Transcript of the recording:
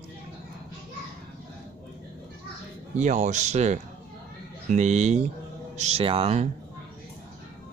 要是你想。